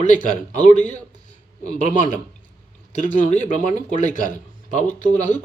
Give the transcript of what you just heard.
கொள்ளைக்காரன். அவருடைய பிரம்மாண்டம், திருடனுடைய பிரம்மாண்டம் கொள்ளைக்காரன். பாவத்தோராக.